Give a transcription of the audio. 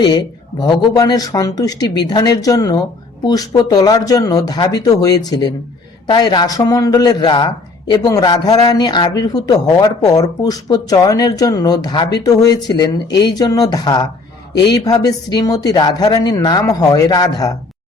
ভগবানের সন্তুষ্টি বিধানের জন্য পুষ্প তোলার জন্য ধাবিত হয়েছিলেন। তাই রাসমণ্ডলের রা এবং রাধারানী আবির্ভূত হওয়ার পর পুষ্প চয়নের জন্য ধাবিত হয়েছিলেন, এই জন্য ধা। এইভাবে শ্রীমতী রাধারানীর নাম হয় রাধা।